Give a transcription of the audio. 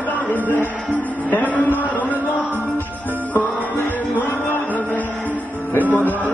Dans les airs, aime-moi dans le vent, emmène-moi voir la mer, fais-moi voir.